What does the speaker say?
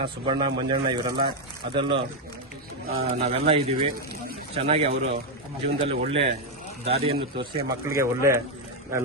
ಸುಬ್ಬಣ್ಣ, ಮಂಜಣ್ಣ ಇವರೆಲ್ಲ, ಅದರಲ್ಲೂ ನಾವೆಲ್ಲ ಇದ್ದೀವಿ. ಚೆನ್ನಾಗಿ ಅವರು ಜೀವನದಲ್ಲಿ ಒಳ್ಳೆ ದಾರಿಯನ್ನು ತೋರಿಸಿ ಮಕ್ಕಳಿಗೆ ಒಳ್ಳೆ.